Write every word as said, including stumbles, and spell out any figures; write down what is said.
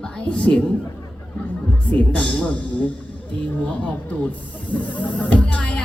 เสียง เสียงดังมากเลย ตีหัวออกตูด อะไรอ่ะ